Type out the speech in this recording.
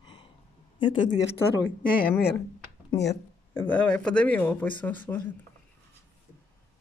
Это где второй? Эй, Амир. Нет. Давай, подними его, пусть он смотрит.